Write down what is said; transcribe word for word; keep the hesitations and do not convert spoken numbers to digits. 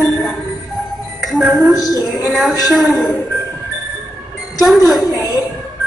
Come over here and I'll show you. Don't be afraid.